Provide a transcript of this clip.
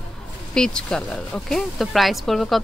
Peach colour. ওকে, তো price পড়বে কত?